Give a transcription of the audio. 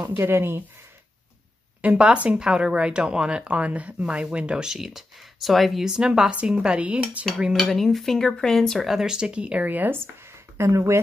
Get any embossing powder where I don't want it on my window sheet. So I've used an embossing buddy to remove any fingerprints or other sticky areas. And with